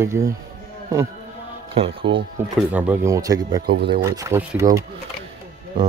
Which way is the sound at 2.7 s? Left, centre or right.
Centre.